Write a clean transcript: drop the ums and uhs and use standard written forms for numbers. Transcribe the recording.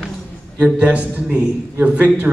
Your destiny, your victory.